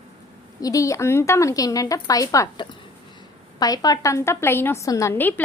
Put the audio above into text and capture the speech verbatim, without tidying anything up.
ఇది అంతా మనకి ఏంటంటే పై పార్ట్ పై పార్ట్ అంతా ప్లెయిన్ వస్తుందండి.